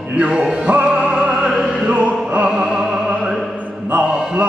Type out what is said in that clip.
Juhaj, juhaj, na.